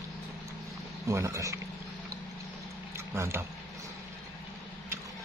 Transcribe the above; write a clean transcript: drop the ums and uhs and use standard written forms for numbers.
Enak guys. Mantap.